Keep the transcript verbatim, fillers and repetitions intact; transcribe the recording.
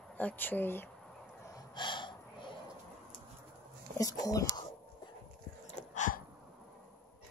Actually, it's cold out.